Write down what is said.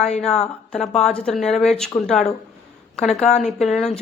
ఆయన తన బాధ్యతను నెరవేర్చుకుంటాడు. కనుక నీ పిల్లలను.